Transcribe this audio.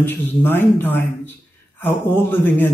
Mentions 9 times how all living